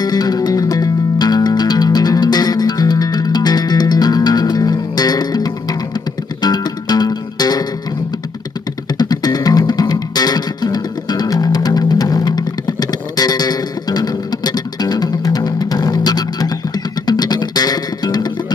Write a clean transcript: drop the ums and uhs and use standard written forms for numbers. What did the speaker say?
(no speech)